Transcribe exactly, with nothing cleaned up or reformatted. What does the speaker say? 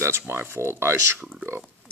That's my fault. I screwed up.